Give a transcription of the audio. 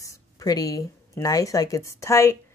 Pretty nice, like it's tight.